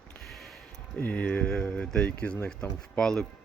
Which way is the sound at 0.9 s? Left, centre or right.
Left.